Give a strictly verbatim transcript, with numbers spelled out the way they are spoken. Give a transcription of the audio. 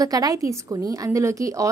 ఒక కడాయి తీసుకుని అందులోకి.